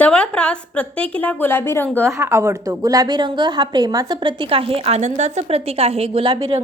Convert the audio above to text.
जवळपास प्रत्येकीला गुलाबी रंग हा आवडतो. गुलाबी रंग हा प्रेमाचं प्रतीक आहे, आनंदाचं प्रतीक आहे. गुलाबी रंग.